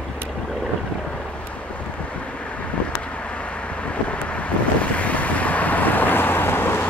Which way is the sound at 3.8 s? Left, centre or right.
Left.